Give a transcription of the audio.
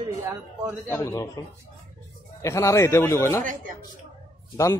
আপুনি ধৰকচোন। এখন 2.5 হাতীয়া বুলি কয় না? দাম।